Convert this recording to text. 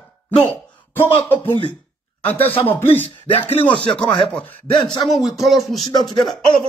No. Come out openly and tell Simon, please, they are killing us here. Come and help us. Then Simon will call us, we'll sit down together. All of us.